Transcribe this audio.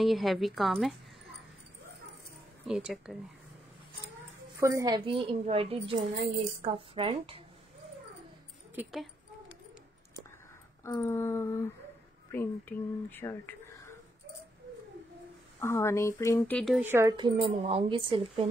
ये हैवी काम है, ये चेक करें, full heavy embroidered जो है ना, ये इसका फ्रंट, ठीक है। प्रिंटिंग शर्ट, हाँ नहीं प्रिंटेड शर्ट फिर मैं मंगवाऊंगी सिल्क पे।